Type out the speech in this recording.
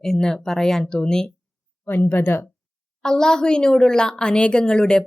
എന്ന് പറയാൻ തോന്നി. 9. അള്ളാഹുവിനോടുള്ള അനേകങ്ങളുടെ